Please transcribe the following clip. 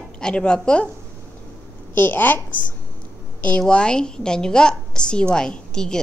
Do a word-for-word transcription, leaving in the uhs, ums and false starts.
Ada berapa? A X, A Y dan juga C Y. Tiga.